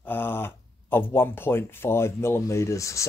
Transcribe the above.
of 1.5 millimeters.